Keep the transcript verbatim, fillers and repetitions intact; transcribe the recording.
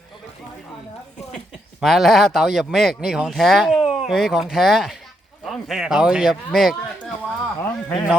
มาแล้วเต๋าเหยียบเมฆนี่ของแท้เฮ้ยของแท้ ของแท้ เต๋าเหยียบเมฆ ของแท้ พี่น้อง